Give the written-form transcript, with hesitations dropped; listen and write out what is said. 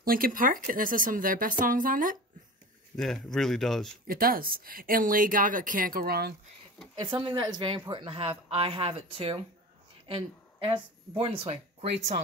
Linkin Park, and this is some of their best songs on it. Yeah, it really does. It does. And Lady Gaga, can't go wrong. It's something that is very important to have. I have it too. And as Born This Way, great song.